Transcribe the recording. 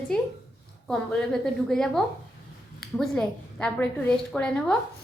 কম্বলের ভেতর ঢুকে যাব, বুঝলে? তারপর একটু রেস্ট করে নেব।